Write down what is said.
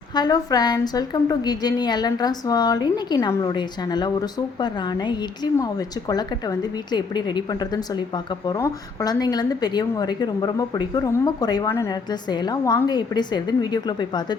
Hello friends, welcome to Gijini Elendra's world. இன்றைக்கி நம்மளுடைய சேனலில் ஒரு சூப்பரான இட்லி மாவு வச்சு கொலக்கட்டை வந்து வீட்டில் எப்படி ரெடி பண்ணுறதுன்னு சொல்லி பார்க்க போகிறோம். குழந்தைங்கலேருந்து பெரியவங்க வரைக்கும் ரொம்ப ரொம்ப பிடிக்கும். ரொம்ப குறைவான நேரத்தில் செய்யலாம். வாங்க எப்படி செய்யுதுன்னு வீடியோக்குள்ளே போய் பார்த்து.